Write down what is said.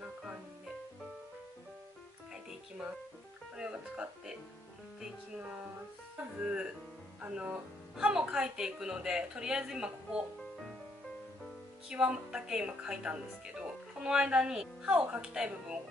な感じで描いていきます。これを使って塗っていきます。まず歯も描いていくので、とりあえず今ここ際だけ今描いたんですけど、この間に歯を描きたい部分を。